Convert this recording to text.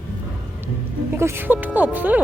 이거 효도가 없어요.